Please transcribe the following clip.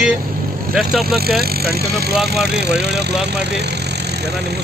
Best of luck. Continue blog ಮಾಡಿರಿ, ಒಳ್ಳೆ ಒಳ್ಳೆ ಬ್ಲಾಗ್ ಮಾಡಿರಿ, ಜನ ನಿಮಗೂ.